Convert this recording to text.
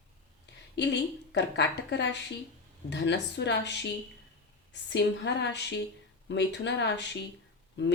ಇಲ್ಲಿ ಕರ್ಕಾಟಕ ರಾಶಿ, ಧನಸ್ಸು ರಾಶಿ, ಸಿಂಹರಾಶಿ, ಮಿಥುನ ರಾಶಿ.